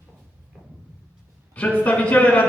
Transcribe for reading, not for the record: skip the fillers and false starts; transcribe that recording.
Przedstawiciele Rady.